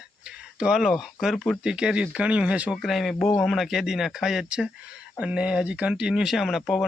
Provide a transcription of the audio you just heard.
તો હાલો, ઘર પૂરતી કેરી ઘણી છે. છોકરા એમ બહુ હમણાં કેદીના ખાય જ છે અને હજી કન્ટિન્યુ છે હમણાં પવન.